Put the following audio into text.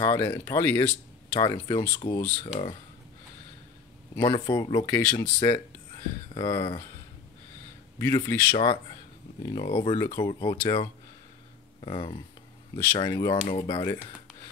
Taught and probably is taught in film schools. Wonderful location set, beautifully shot. You know, Overlook Hotel, The Shining, we all know about it.